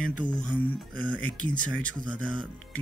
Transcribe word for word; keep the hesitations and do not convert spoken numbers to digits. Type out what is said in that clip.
तो हम एग की साइड्स को ज़्यादा।